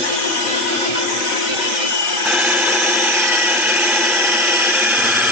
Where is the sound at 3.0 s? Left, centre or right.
Right.